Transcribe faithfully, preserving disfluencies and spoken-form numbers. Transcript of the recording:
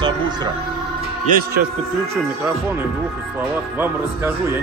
Сабвуфера. Я сейчас подключу микрофон и в двух словах вам расскажу. Я